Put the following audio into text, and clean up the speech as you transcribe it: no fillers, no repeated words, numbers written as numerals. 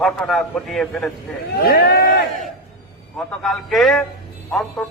ঘটনা ঘটিয়ে ফেলেছে। গতকালকে অন্তত।